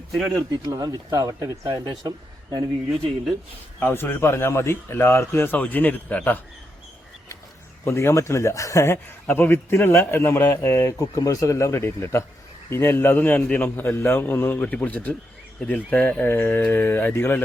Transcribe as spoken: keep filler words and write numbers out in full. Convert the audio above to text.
വിത്തിന് വേണ്ടി നിർത്തിയിട്ടുള്ളതാണ്. വിത്താവട്ടെ, വിത്തായതിന്റെ ശേഷം ഞാൻ വീഡിയോ ചെയ്യുന്നുണ്ട്. ആവശ്യമുള്ളവർ പറഞ്ഞാൽ മതി. എല്ലാവർക്കും ഞാൻ സൗജന്യം എടുത്തിട്ടാ, പൊന്തിക്കാൻ പറ്റണില്ല. അപ്പോൾ വിത്തിനുള്ള നമ്മുടെ കുക്കുംബേഴ്സൊക്കെ എല്ലാം റെഡി ആയിട്ടുണ്ട് കേട്ടോ. ഇനി എല്ലാതും ഞാൻ എന്ത് ചെയ്യണം, എല്ലാം ഒന്ന് വെട്ടിപ്പൊളിച്ചിട്ട് ഇതിലത്തെ ഏഹ്, അരികളെല്ലാം.